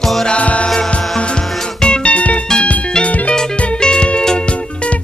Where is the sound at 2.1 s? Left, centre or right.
Left.